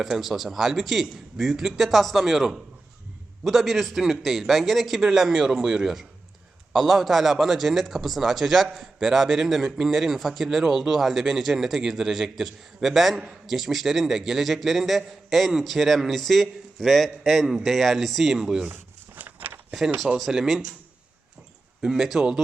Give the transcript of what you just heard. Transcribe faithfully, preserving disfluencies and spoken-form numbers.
Efendimiz sallallahu aleyhi ve sellem. Halbuki büyüklük de taslamıyorum. Bu da bir üstünlük değil. Ben gene kibirlenmiyorum buyuruyor. Allahu Teala bana cennet kapısını açacak, beraberimde müminlerin fakirleri olduğu halde beni cennete girdirecektir. Ve ben geçmişlerin de geleceklerin de en keremlisi ve en değerlisiyim buyurdu. Efendimiz sallallahu aleyhi ve sellemin ümmeti olduğu